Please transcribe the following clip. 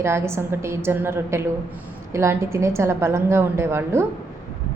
రాగి సంకటి, జొన్న రొట్టెలు ఇలాంటివి తినే చాలా బలంగా ఉండేవాళ్ళు.